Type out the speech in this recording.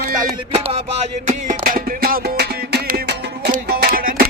తల్లి భీమాబాయిని, తండ్రి రామోజీని, ఊరు పంపవాడని.